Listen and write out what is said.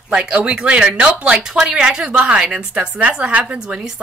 Like a week later, nope, like 20 reactions behind and stuff. So that's what happens when you